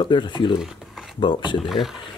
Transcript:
There's a few little bumps in there.